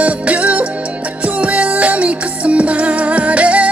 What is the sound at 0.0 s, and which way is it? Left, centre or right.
Music, right.